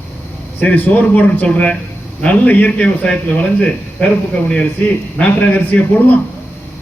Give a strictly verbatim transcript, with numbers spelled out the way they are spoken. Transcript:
சரி, சோறு போடுறேன்னு சொல்ற, நல்ல இயற்கை விவசாயத்துல விளைஞ்சு கருப்பு கவுனி அரிசி, நாட்டு அரிசியை போடுவான்.